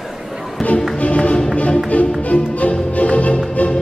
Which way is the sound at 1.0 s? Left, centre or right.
Left.